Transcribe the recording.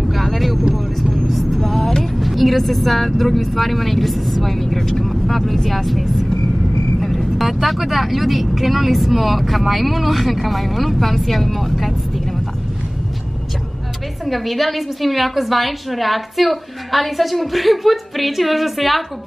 U galeriju kupovali smo mu stvari. Igra se sa drugim stvarima, ne igra se sa svojim igračkama. Pablo, izjasni se. Ne vredi. Tako da, ljudi, krenuli smo ka majmunu, pa vam se javimo kad stignemo tamo. Ćao. Već sam ga videla, nismo snimili onako zvaničnu reakciju, ali sad ćemo prvi put prići, zato što se jako